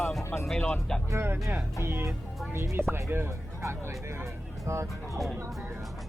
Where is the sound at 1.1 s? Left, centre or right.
Right.